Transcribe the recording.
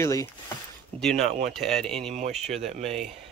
Really do not want to add any moisture that may